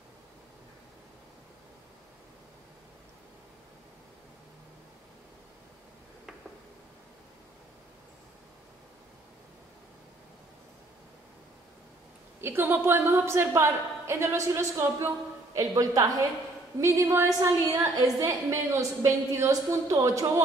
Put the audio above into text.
Y como podemos observar en el osciloscopio, el voltaje mínimo de salida es de menos 22.8 voltios.